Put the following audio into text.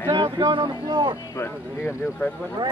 Towels going on the floor. But you're gonna do it for everybody?